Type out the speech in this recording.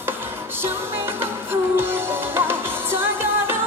ฉันไม่ต้องพูดอะไรเธอก็รู้